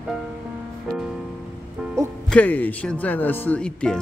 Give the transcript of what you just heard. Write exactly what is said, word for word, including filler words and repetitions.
OK，现在呢是一点。